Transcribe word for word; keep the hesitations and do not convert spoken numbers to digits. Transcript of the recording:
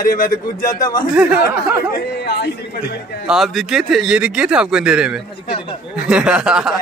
अरे मैं तो कूद जाता वहां। आप दिखे थे, ये दिखे थे आपको अंधेरे में?